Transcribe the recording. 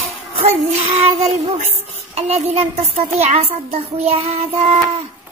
خذ هذا البوكس الذي لن تستطيع صده يا هذا.